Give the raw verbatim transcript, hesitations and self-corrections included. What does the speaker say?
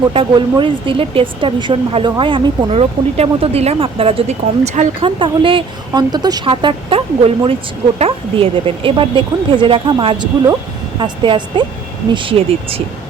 গোটা গোলমরিচ দিলে টেস্টটা ভীষণ ভালো হয়। আমি পনেরো কুড়িটা মতো দিলাম। আপনারা যদি কম ঝাল খান তাহলে অন্তত সাত আটটা গোলমরিচ গোটা দিয়ে দেবেন। এবার দেখুন, ভেজে রাখা মাছগুলো আস্তে আস্তে মিশিয়ে দিচ্ছি।